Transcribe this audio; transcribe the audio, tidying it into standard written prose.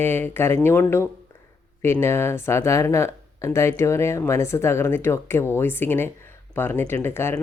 കരഞ്ഞുകൊണ്ടും പിന്നെ സാധാരണ എന്തായിട്ട് പറയുക, മനസ്സ് തകർന്നിട്ടും ഒക്കെ വോയിസ് ഇങ്ങനെ പറഞ്ഞിട്ടുണ്ട്. കാരണം.